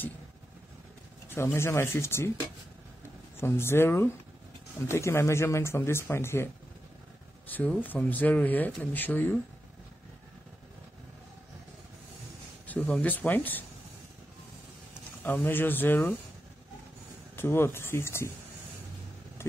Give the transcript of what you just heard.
So I'll measure my 50 from 0. I'm taking my measurement from this point here. So from 0 here, let me show you. So from this point, I'll measure 0 to what? 50.